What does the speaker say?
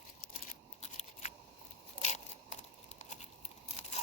(no speech)